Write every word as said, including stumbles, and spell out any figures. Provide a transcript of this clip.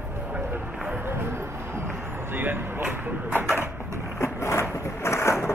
So you had.